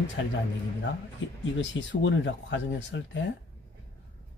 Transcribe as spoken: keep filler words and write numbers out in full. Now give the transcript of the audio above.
자리라는 얘기입니다. 이, 이것이 수건이라고 가정했을 때.